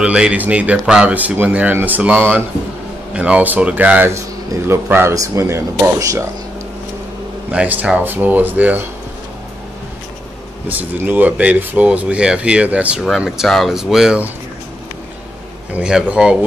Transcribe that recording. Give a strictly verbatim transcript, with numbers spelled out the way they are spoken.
The ladies need their privacy when they're in the salon, and also the guys need a little privacy when they're in the barbershop. Nice tile floors there. This is the new updated floors we have here. That's ceramic tile as well. And we have the hardwood.